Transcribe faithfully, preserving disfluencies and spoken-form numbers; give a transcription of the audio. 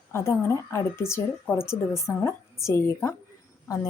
അതങ്ങനെ അടുപ്പിച്ചൊരു കുറച്ച് ദിവസങ്ങൾ ചെയ്യുക.